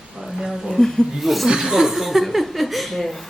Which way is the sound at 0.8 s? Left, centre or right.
Centre.